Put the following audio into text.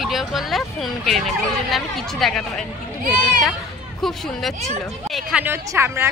Video করলে phone কেড়ে নেবে, ওই জন্য আমি কিছু দেখাতে পারিনি, কিন্তু ভেতরটা খুব সুন্দর ছিল। এখানে হচ্ছে আমরা।